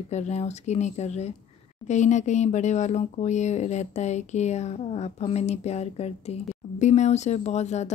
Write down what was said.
कर रहे हैं, उसकी नहीं कर रहे। कहीं ना कहीं बड़े वालों को ये रहता है कि आप हमें नहीं प्यार करती। अब भी मैं उसे बहुत ज़्यादा।